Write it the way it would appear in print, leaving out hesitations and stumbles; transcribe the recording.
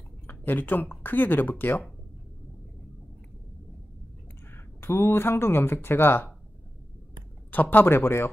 얘를 좀 크게 그려볼게요. 두 상동염색체가 접합을 해버려요.